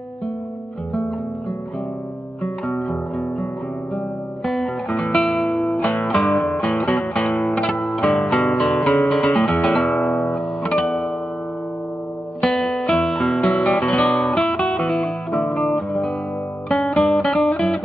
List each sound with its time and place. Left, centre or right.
2.4 s music: centre
4.8 s music: centre
5.7 s music: centre
6.0 s music: centre
8.3 s guitar: centre
8.9 s music: centre
12.4 s music: centre
13.7 s guitar: centre
14.0 s guitar: centre
14.5 s music: centre